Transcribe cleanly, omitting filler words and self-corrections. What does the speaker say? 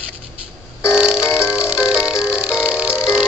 (no speech)